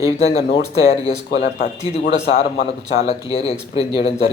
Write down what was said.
ఏ విధంగా నోట్స్ తయారు చేసుకోవాలి, ప్రతిదీ కూడా సార్ మనకు చాలా క్లియర్గా ఎక్స్ప్లెయిన్ చేయడం జరిగింది.